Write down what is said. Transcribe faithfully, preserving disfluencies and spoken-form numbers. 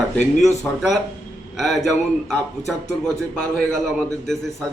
কেন্দ্রীয় সরকার যেমন পঁচাত্তর বছর পার হয়ে গেল আমাদের দেশের স্বাধীন।